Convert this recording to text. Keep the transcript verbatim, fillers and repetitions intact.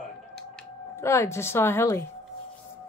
I just saw a heli.